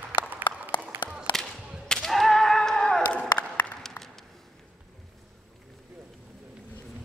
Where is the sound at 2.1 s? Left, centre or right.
Centre; by 3.7 s left.